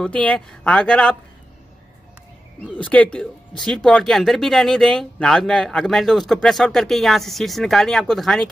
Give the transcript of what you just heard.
होती हैं। अगर आप उसके सीड पॉड के अंदर भी रहने दें ना, मैं अगर मैंने तो उसको प्रेस आउट करके यहाँ से सीड्स निकाली आपको दिखाने।